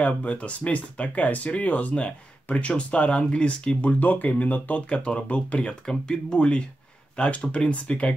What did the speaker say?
Эта смесь-то такая серьезная. Причем старый английский бульдог именно тот, который был предком питбулей. Так что, в принципе, как